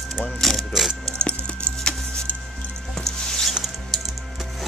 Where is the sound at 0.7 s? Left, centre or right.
Centre.